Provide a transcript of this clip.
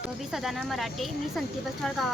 मी सदाना मराठे, मी संती बसवाड गावा.